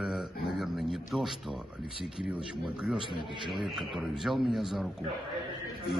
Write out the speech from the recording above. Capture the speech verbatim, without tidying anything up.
Наверное, не то, что Алексей Кириллович мой крестный, это человек, который взял меня за руку и